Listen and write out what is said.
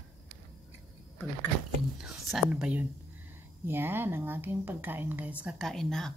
Pagkain. Saan ba yun? Yan, ang aking pagkain, guys. Kakain na ako.